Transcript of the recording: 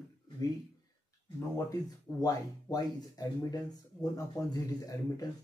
We know what is Y. Y is admittance, 1 upon Z is admittance.